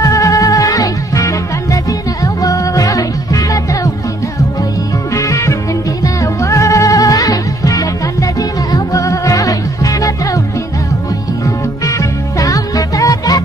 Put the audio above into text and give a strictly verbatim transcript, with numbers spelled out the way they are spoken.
ወይ? ለካ እንደዚህ ነው ወይ? መተው እንዲህ ነው ወይ? እንዲህ ነው ወይ? ለካ እንደዚህ ነው ወይ? መተው እንዲህ ነው ወይ? ሳምንት።